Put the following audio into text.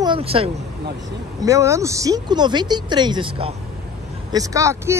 O ano que saiu? 95? O meu é ano 5, 93 esse carro. Esse carro aqui,